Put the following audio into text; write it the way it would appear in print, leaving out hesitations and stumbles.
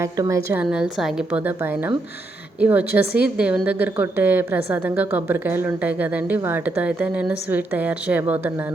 Back to my channel సాగిపోదా పయనం. ఇవి వచ్చేసి దేవుని దగ్గర కొట్టే ప్రసాదంగా కొబ్బరికాయలు ఉంటాయి కదండి, వాటితో అయితే నేను స్వీట్ తయారు చేయబోతున్నాను.